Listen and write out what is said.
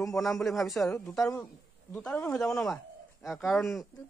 Room বনাম বুলি ভাবিছোঁ আৰু দুটা ৰুম হৈ যাব ন মা? কাৰণ